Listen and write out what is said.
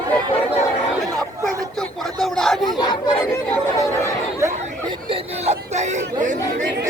என் அப்பனுக்கு பிறந்தவனாகி என் வீட்டு நிலத்தை.